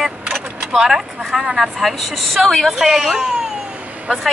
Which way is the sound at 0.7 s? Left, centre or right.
Centre.